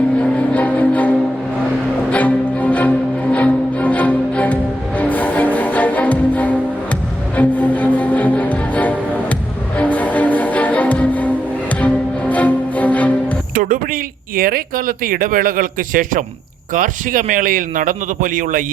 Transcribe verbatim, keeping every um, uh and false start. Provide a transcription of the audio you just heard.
തൊടുപുഴയിൽ ഏറെക്കാലത്തെ ഇടവേളകൾക്ക് ശേഷം കാർഷിക മേളയിൽ നടന്നതുപോലെയുള്ള.